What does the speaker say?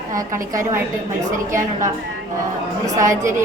കളിക്കാരുമായിട്ട് മത്സരിക്കാനുള്ള ഒരു സാഹചര്യം.